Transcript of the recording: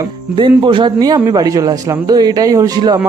দেন প্রসাদ নিয়ে আমি বাড়ি চলে আসলাম। তো এটাই হয়েছিল আমার।